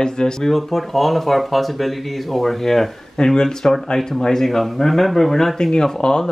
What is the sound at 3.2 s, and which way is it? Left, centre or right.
Speech, centre.